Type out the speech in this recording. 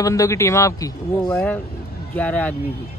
बंदों की टीम है आपकी? वो है 11 आदमी की।